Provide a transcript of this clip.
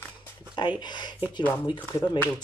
აი, ერთი რო ამოიქოქება, მერე.